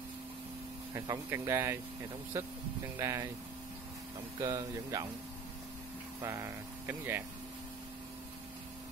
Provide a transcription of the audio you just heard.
Hệ thống căng đai, hệ thống xích, căng đai, động cơ dẫn động và cánh gạt.